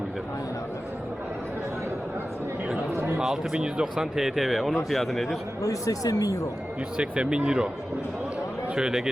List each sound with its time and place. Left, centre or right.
2.9 s a sound: right
3.2 s speech: centre
5.6 s speech: left
6.9 s speech: centre
8.7 s speech: centre